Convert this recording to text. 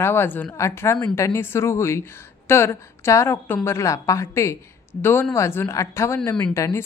वाजून 18 मिनिटांनी सुरू होईल, तर 4 ऑक्टोबरला पहाटे 2 वाजून 58 मिनिटांनी.